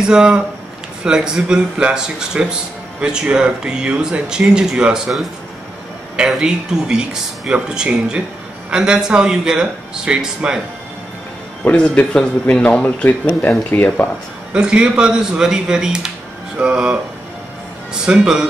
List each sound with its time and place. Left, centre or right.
0.0 s speech: centre
11.7 s a man's voice: left
13.7 s speech: left
14.5 s speech: centre
18.0 s speech: centre